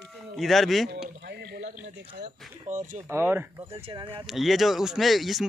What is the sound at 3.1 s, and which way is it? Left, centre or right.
Speech, right.